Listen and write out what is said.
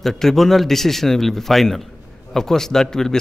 The tribunal decision will be final. Of course, that will be